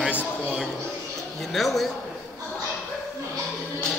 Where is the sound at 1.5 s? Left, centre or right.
Centre.